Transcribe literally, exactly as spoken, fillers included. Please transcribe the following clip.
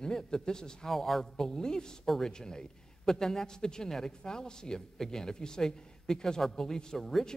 Admit that this is how our beliefs originate. But then that's the genetic fallacy of, again. If you say because our beliefs originate